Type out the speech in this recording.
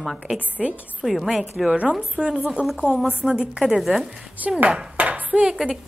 Eksik suyumu ekliyorum. Suyunuzun ılık olmasına dikkat edin. Şimdi suyu ekledikten